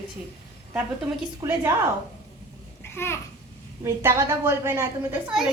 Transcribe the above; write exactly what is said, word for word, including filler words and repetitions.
তারপর তুমি কি স্কুলে যাও? হ্যাঁ। মিথ্যা কথা বলবে না, তুমি তো স্কুলে।